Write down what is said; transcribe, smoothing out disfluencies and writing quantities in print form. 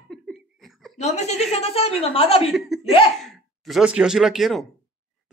No me estés diciendo eso de mi mamá, David. ¿Eh? Tú sabes que yo sí la quiero.